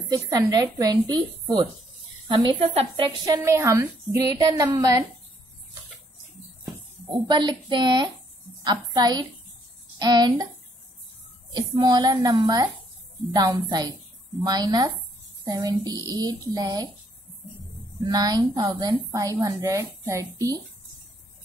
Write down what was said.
624। हमेशा सब्ट्रैक्शन में हम ग्रेटर नंबर ऊपर लिखते हैं upside and smaller number down side. Minus 78,09,530।